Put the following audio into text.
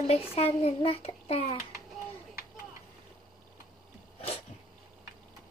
Be standing right up there.